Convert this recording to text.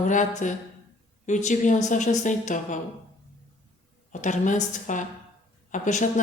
Raty i u ciebie ją zawsze znajdował. Od armęctwa, aby żadna